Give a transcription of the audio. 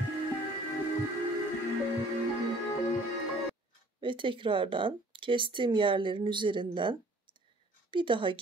Ve tekrardan kestiğim yerlerin üzerinden bir daha.